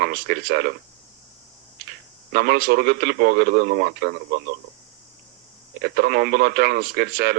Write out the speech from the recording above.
നമസ്കരിച്ചാലും നമ്മൾ സ്വർഗത്തിൽ പോകരുത് എന്ന് മാത്രമേ നിർബന്ധമുള്ളൂ. എത്ര നോമ്പ് നോറ്റാലും നിസ്കരിച്ചാലും.